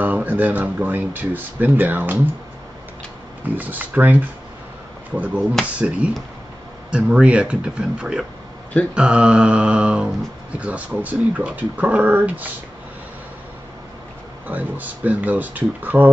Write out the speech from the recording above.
And then I'm going to spin down, use a strength for the Golden City, and Maria can defend for you. Okay. Exhaust Gold City, draw 2 cards. I will spin those 2 cards.